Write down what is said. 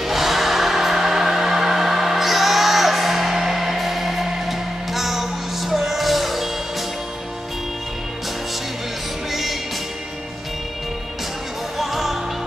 Yes, I was her. She was me. We were one.